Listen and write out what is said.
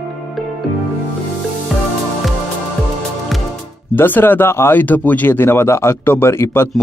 ದಸರಾದ ಆಯುಧ ಪೂಜೆಯ ದಿನವಾದ ಅಕ್ಟೋಬರ್ 23.